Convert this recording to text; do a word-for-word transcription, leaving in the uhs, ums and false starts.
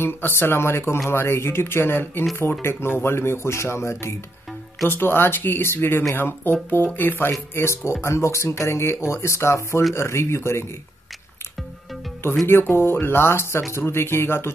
अस्सलाम वालेकुम, हमारे YouTube channel info techno world में खुश आमदीद। दोस्तों, आज की इस वीडियो में हम Oppo A five S को अनबॉक्सिंग करेंगे और इसका फुल रिव्यू करेंगे, तो वीडियो को लास्ट तक ज़रूर देखिएगा। तो।